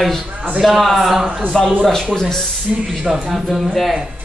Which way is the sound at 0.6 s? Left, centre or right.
Centre.